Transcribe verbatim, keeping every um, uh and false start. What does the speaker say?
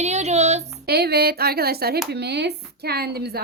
Geliyoruz. Evet arkadaşlar, hepimiz kendimize